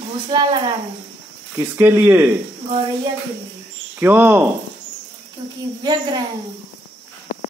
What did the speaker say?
घोंसला लगा रहे हैं। किसके लिए? गौरैया के लिए। क्यों? क्योंकि व्यग्र हैं।